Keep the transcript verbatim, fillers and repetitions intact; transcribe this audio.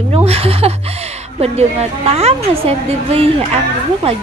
Đúng không? Mình vừa ngồi tám hay xem tivi thì ăn cũng rất là.